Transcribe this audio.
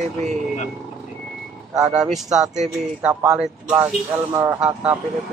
TV, Kadamista TV, Kapalit Vlog, Elmer Haka Philippines.